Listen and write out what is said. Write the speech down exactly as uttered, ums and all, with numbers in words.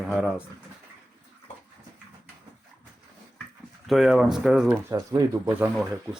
Гаразд. То я вам скажу, зараз вийду, бо за ноги кусаю.